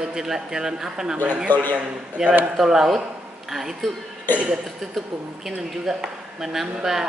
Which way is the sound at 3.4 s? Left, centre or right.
Centre.